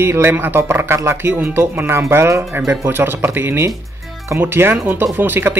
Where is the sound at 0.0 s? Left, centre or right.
Right.